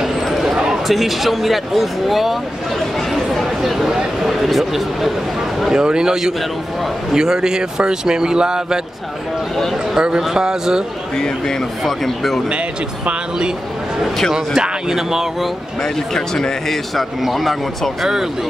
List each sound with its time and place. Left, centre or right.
0.0 s a sound: centre
0.8 s a man's voice: centre
3.3 s a sound: centre
4.3 s a man's voice: centre
9.9 s speech: centre
11.8 s a man's voice: centre
14.3 s speech: centre
16.3 s a man's voice: centre